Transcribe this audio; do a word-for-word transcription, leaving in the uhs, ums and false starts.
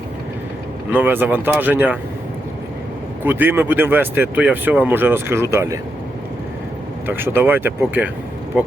Нове завантаження. Куди ми будемо вести, то я все вам уже розкажу далі. Так що давайте поки.